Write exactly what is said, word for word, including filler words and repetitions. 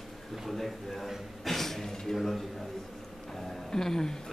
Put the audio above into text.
To collect their uh, biological uh,